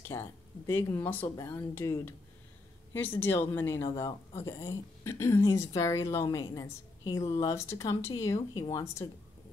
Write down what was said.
Cat. Big muscle-bound dude. Here's the deal with Menino, though. Okay, he's very low maintenance. He loves to come to you. He wants to.